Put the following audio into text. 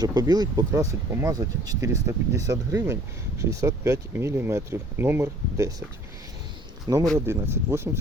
Побілить, покрасить, помазать, 450 гривень, 65 мм. Номер 10. Номер 11.